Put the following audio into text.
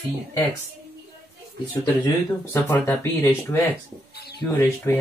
C x. એ સૂત્ર જોયું હતું, સફળતા P raise to x Q raise to.